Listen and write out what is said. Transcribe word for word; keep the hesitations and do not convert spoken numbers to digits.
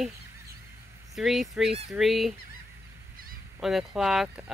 three three three on the clock.